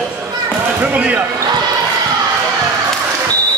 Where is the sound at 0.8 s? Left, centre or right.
Centre.